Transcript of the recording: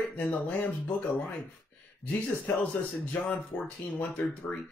Written in the Lamb's book of life. Jesus tells us in John 14, 1 through 3,